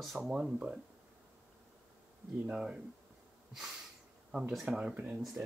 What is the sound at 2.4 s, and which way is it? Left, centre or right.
Speech, centre.